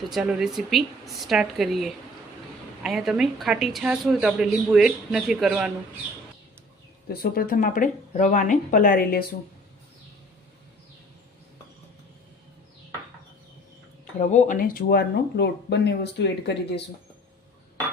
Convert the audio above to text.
તો ચાલો recipe start કરીએ. અહીંયા તમે ખાટી છાશ હોય તો આપણે લીંબુ એડ નથી કરવાનું. તો સૌપ્રથમ આપણે રવાને પલાળી લેશું. રવો અને જુવારનો લોટ બંને વસ્તુ એડ કરી દઈશું.